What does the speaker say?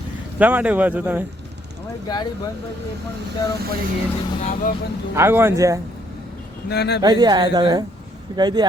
શા માટે ઊભા છો તમે? અમારી ગાડી બંધ પડી એ પણ વિચારવા પડી ગઈ છે, પણ આવા પણ આ કોણ છે? ના ના. કઈથી આયા તમે? કઈથી?